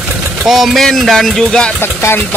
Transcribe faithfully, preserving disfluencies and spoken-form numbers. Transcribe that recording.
komen, dan juga tekan